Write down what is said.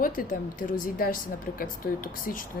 Там ти розійдешся, наприклад, з тою токсичною.